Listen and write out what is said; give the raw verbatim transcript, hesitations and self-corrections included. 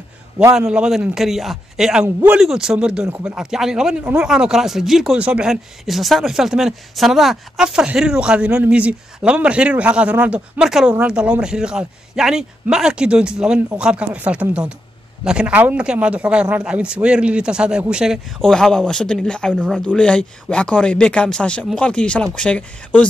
Waana labada nin kaliya ah ee aan weligood soo mari doonin kubad cagta. Yacni laba nin oo nuucan oo kale isla jiilkooda soo baxeen, isla saan u xifaaltameen. Sanadaha afar xiriir uu qaaday Lionel Messi, laba mar xiriir waxaa qaaday Ronaldo, mar kale Ronaldo laba mar xiriir qaaday. Yacni ma arki doontid laba nin oo qaabkan u xifaaltami doonto. Laakiin caawin markay imaado, xogaa Ronaldo caawintiisa way yar liidataa, hadda ay kuu sheegay, oo waxaa waa soddon iyo lix caawin Ronaldo uu leeyahay. Waxaa ka horeeya Beckham, saasha muuqaalkii shalaab ku sheegay.